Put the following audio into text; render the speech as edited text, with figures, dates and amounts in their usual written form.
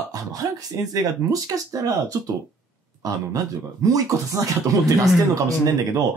荒木先生がもしかしたら、ちょっと、なんていうのか、もう一個出さなきゃと思って出してんのかもしれないんだけど、